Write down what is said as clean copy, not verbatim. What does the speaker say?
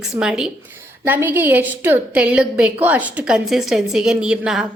Mix ಮಾಡಿ ನಮಗೆ ಎಷ್ಟು ತೆಳ್ಳಗೆ ಬೇಕೋ ಅಷ್ಟು ಕನ್ಸಿಸ್ಟೆನ್ಸಿಗೆ ನೀರನ್ನ.